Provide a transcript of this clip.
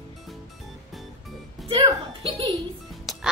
Dinner for peas.